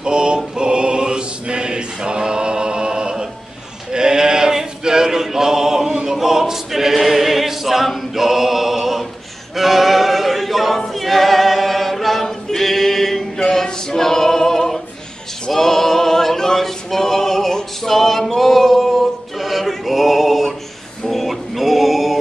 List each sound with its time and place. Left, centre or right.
0.0 s choir: right
3.9 s a sound: right
4.6 s male singing: right
6.0 s choir: centre
12.3 s a capella: centre
17.8 s male singing: centre
19.3 s music: centre
19.8 s male singing: centre